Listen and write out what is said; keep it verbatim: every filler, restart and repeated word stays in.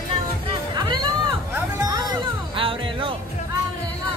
¡Ábrelo! ¡Ábrelo! ¡Ábrelo! ¡Ábrelo!